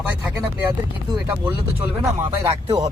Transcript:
মাথায় থাকে না প্লেয়ারদের, কিন্তু এটা বললে তো চলবে না, মাথায় রাখতেও হবে।